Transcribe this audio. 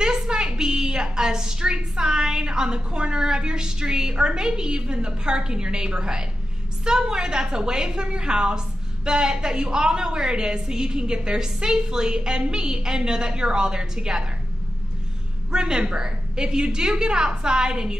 This might be a street sign on the corner of your street, or maybe even the park in your neighborhood. Somewhere that's away from your house, but that you all know where it is so you can get there safely and meet and know that you're all there together. Remember, if you do get outside and you